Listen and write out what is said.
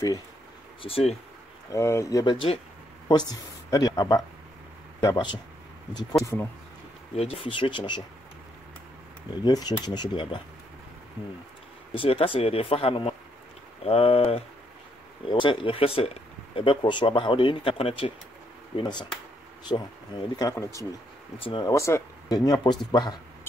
Afei sesei yɛbɛgye positive de aba so. Nti positive no yɛgye firi switch no so. Yɛgye firi switch no so de aba. Sesei yɛka sɛ yɛde ɛfa ha nom a, ɛwɔ sɛ yɛhwɛ sɛ ɛbɛkorɔ so aba ha. Wɔde yɛni kan connect wei nansa. So yɛdi kan connect wei. Nti no ɛwɔ sɛ yɛnya positive ba ha.